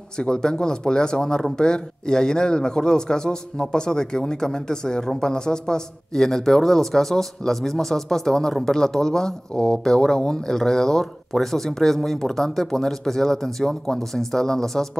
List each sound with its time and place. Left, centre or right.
0.2 s a man's voice: centre